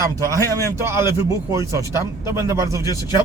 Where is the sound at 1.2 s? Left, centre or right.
Centre.